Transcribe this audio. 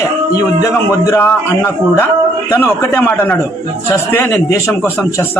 ఈ ఉద్యోగం వద్దురా అన్నా కూడా తను ఒక్కటే మాట అన్నాడు, చస్తే నేను దేశం కోసం చేస్తాను.